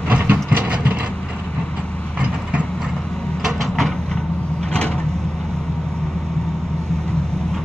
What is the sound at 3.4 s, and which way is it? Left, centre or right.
Vehicle, centre.